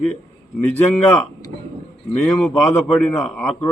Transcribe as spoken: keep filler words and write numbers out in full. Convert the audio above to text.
నిజంగా మేము బాధపడిన ఆక్రోశ.